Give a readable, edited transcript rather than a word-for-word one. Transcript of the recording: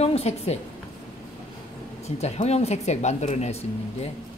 형형색색, 진짜 형형색색 만들어낼 수 있는 게.